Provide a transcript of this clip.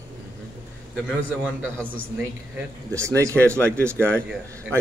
The male is the one that has the snake head. The snake head's like this guy. Yeah.